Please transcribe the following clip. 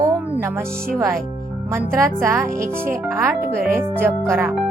ओम नमः शिवाय मंत्राचा 108 वेळेस जप करा.